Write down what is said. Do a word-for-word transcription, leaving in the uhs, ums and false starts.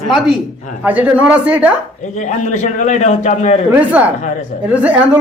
মাদি। হ্যাঁ। আর যেটা নর আছে এটা? এই যে ইন্দোনেশিয়ান গেল, এটা হচ্ছে আপনার রেসার। হ্যাঁ, রেসার। এটা হচ্ছে।